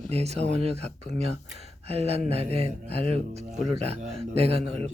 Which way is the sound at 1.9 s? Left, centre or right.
Right.